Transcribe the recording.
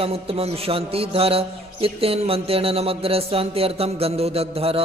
उत्तमं शांति धारा इत्येन मंत्रेण नवग्रह शांत्यर्थं गंधोदक धारा।